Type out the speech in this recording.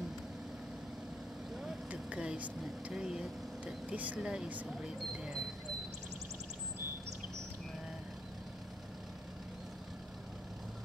The guy is not there yet. The Tesla is already there. Wow.